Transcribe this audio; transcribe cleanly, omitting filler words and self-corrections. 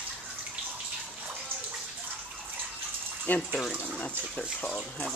Anthurium, that's what they're called. I